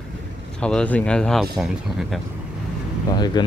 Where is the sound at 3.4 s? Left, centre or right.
Centre.